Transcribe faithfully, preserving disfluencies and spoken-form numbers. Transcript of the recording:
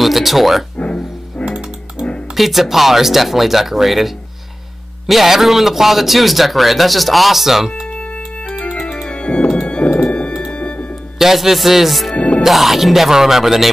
With the tour. Pizza Parlor is definitely decorated. Yeah, every room in the plaza too is decorated. That's just awesome. Yes, this is... Ah, I can never remember the name.